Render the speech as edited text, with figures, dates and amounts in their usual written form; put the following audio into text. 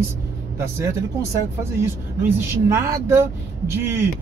tá certo? Ele consegue fazer isso. Não existe nada de